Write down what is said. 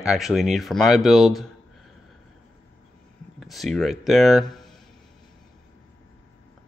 Actually need for my build. You can see right there.